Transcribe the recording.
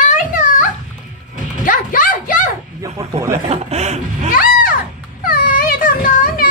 นะ ย่าย่าย่า เยี่ยโคตรโกรธเลย ย่า อย่าทำน้องนะ